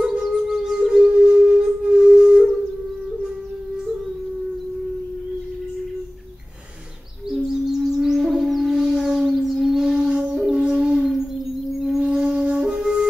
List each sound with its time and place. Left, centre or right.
0.0 s music: centre
7.2 s wind instrument: centre
10.7 s howl: centre
11.8 s flute: centre